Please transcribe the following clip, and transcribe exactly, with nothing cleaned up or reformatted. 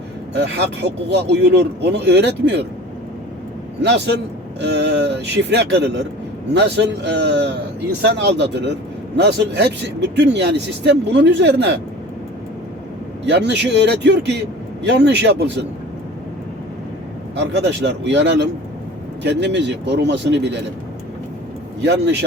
E, hak hukuka uyulur, onu öğretmiyor. Nasıl e, şifre kırılır, nasıl e, insan aldatılır, nasıl hepsi bütün yani sistem bunun üzerine. Yanlışı öğretiyor ki yanlış yapılsın. Arkadaşlar uyanalım, kendimizi korumasını bilelim. Yanlış.